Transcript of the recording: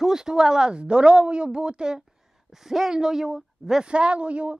Чувствувала здоровою бути, сильною, веселою.